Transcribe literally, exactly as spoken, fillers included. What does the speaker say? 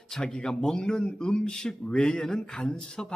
자기가 먹는 음식 외에는 간섭.